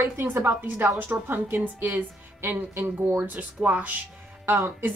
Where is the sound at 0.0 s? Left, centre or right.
Right.